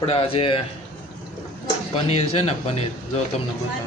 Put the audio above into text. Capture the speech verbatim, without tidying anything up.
આપણે આજે પનીર છે ને, પનીર જો તમને બતાવું.